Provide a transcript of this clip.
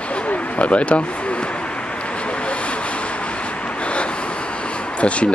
Mal weiter. Verschiedene.